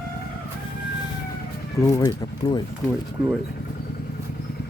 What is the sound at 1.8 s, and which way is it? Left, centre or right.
Speech, centre.